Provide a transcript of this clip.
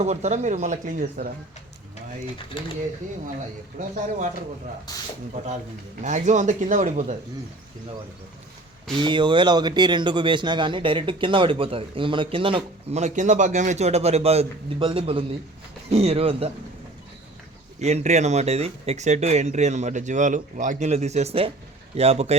కొడతారా మీరు, మళ్ళీ క్లీన్ చేస్తారా? క్లీన్ చేసి మళ్ళీ ఎప్పుడోసారి వాటర్ కొట్టరా, కొట్టాల్సింది. మ్యాక్సిమం అంతా కింద పడిపోతుంది. కింద పడిపోతుంది. ఈ ఒకవేళ 1 2కు వేసినా కానీ డైరెక్ట్ కింద పడిపోతుంది. ఇంక మన కింద భాగమే చోట పరి బాగా దిబ్బలు దిబ్బలు ఉంది ఈ ఎరువు అంతా. ఎంట్రీ అనమాట ఇది, ఎక్సైట్ ఎంట్రీ అనమాట. జీవాలు వాకింగ్లో తీసేస్తే యాపక.